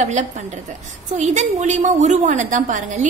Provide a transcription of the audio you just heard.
Develop பண்றது. So இதன் மூலியமா உருவானது தான் பாருங்க.